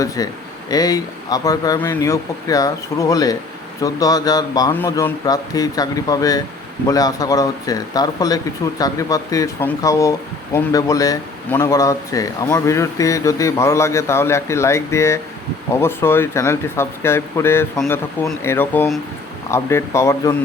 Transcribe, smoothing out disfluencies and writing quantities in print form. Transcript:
রয়েছে। এই upper primary নিয়োগ প্রক্রিয়া শুরু হলে 14,052 জন প্রার্থী চাকরি পাবে বলে আশা করা হচ্ছে। তার ফলে কিছু চাকরি প্রার্থীর সংখ্যাও কমবে বলে মনে করা হচ্ছে। আমার ভিডিওটি যদি ভালো লাগে, তাহলে একটি লাইক দিয়ে অবশ্যই চ্যানেলটি সাবস্ক্রাইব করে সঙ্গে থাকুন এরকম আপডেট পাওয়ার জন্য।